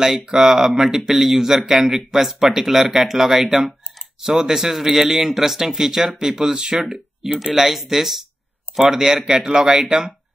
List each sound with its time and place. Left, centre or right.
0.0 s speech: centre
7.4 s speech: centre